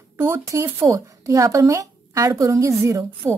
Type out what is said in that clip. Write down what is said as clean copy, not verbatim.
2 3 4, तो यहाँ पर मैं ऐड करूंगी 0 4।